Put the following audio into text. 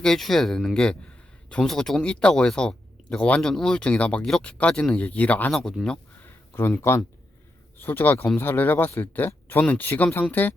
해주셔야 되는 게, 점수가 조금 있다고 해서 내가 완전 우울증이다 막 이렇게까지는 얘기를 안 하거든요. 그러니까 솔직하게 검사를 해봤을 때 저는 지금 상태.